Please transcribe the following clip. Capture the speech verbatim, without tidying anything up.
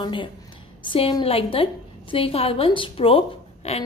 Here. Same like that, three carbons, prop and.